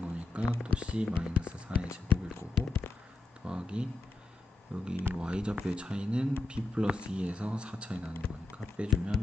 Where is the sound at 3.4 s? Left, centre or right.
Centre.